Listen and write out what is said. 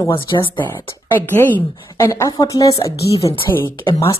Was just that, a game, an effortless give and take, a master.